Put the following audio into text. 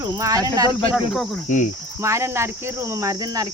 మా ఆయన నరికిర్రు, మా ఆయన నరికిర్రు, మా మరిదిని.